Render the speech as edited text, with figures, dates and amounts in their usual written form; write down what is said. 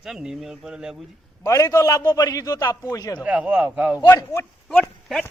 ચમ નહીં મેળ પડે લેબુજી? બળી તો લાવવો પડશે જો તાપવું હશે તો. અરે હો આવ ખાવ. ઉઠ ઉઠ ઉઠ હેટ.